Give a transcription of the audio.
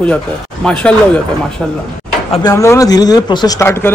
हो जाता है, माशाल्लाह हो जाता है, माशाल्लाह। अभी हम लोग ना धीरे धीरे प्रोसेस स्टार्ट करें।